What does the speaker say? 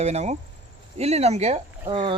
ನಾವು ಇಲ್ಲಿ ನಮಗೆ.